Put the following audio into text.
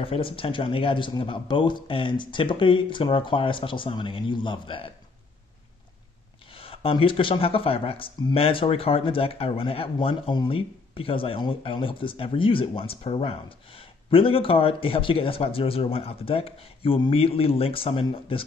Afraid of Septentrion. They gotta do something about both, and typically it's gonna require a special summoning, and you love that. Here's Crystron Halqifibrax, mandatory card in the deck. I run it at 1 only because I only hope this ever use it once per round. Really good card. It helps you get Deskbot 001 out the deck. You immediately link summon this.